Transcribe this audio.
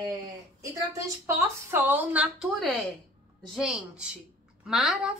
Hidratante pós-sol Naturé. Gente, maravilhoso.